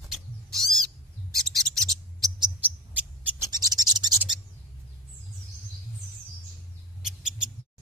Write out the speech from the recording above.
(no speech)